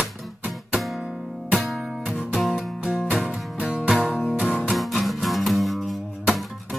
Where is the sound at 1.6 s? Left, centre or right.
Centre.